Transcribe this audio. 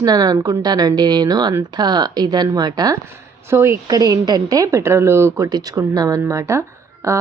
అనుకుంటానండి నేను, అంత ఇదనమాట. సో ఇక్కడ ఏంటంటే పెట్రోల్ కొట్టించుకుంటున్నాం అనమాట.